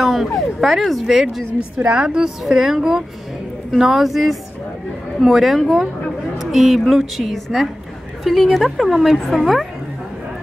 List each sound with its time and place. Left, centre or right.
0.0 s a woman's voice: centre
1.8 s a woman's voice: right; by 9.7 s centre